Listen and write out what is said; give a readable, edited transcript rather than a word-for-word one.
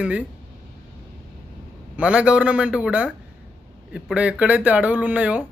మన గవర్నమెంట్ కూడా ఇప్పుడు ఎక్కడైతే అడవులు ఉన్నాయో.